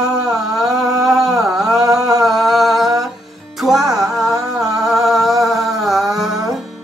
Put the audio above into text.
Quoi?